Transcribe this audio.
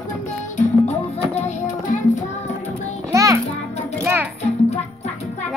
One day, over the hill and far away. Ne? Ne? Quack, quack, quack.